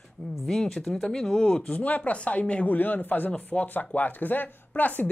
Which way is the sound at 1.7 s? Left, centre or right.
Left.